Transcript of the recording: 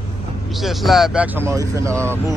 You said slide back some more. You finna move.